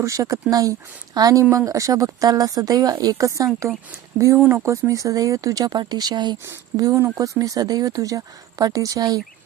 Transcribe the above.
शकत नाही. आणि मग अशा भक्ताला सदैव एकच सांगतो, भिवू नकोस, मी सदैव तुझ्या पाठीशी आहे. भिवू नकोस, मी सदैव तुझ्या पाठीशी आहे.